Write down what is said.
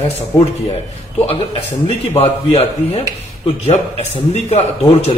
Support किया है। तो अगर असेंबली की बात भी आती है तो जब असेंबली का दौर चले।